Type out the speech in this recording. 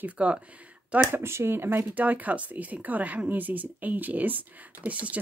You've got die cut machine and maybe die cuts that you think, God, I haven't used these in ages. This is just